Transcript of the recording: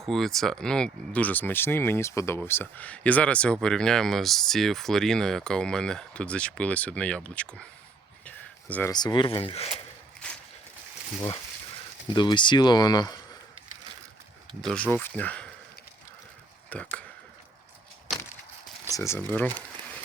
Рахується, ну, дуже смачний, мені сподобався. І зараз його порівняємо з цією флоріною, яка у мене тут зачепилась одне яблучко. Зараз вирвемо їх, бо довисіло воно до жовтня. Так, це заберу.